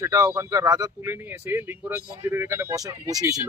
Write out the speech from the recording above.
সেটা ওখানকার রাজা তুলে নিয়ে এসে লিঙ্গরাজ মন্দিরের এখানে বসিয়েছিল।